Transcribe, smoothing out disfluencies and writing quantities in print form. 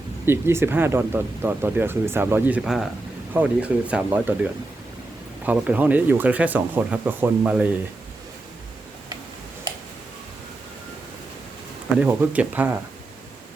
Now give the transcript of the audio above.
อีก 25 ดอลต่อเดือนคือ 325 ห้องนี้คือ 300 ต่อเดือน พอมาเป็นห้องนี้อยู่กันแค่ 2 คนครับกับคนมาเล อันนี้ผมเพิ่งเก็บผ้า